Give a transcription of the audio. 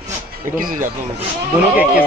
21,000 दोनों के। दोनों के 21।